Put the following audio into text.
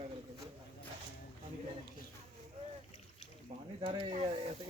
পানি ধারে।